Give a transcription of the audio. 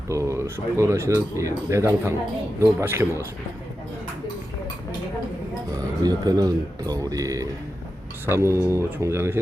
또 스포하시는 이 내당탕 너무 맛있게 먹었습니다. 우리 옆에는 또 우리 사무총장이신.